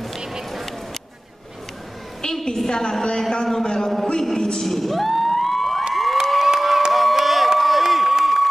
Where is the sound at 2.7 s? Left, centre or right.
Left.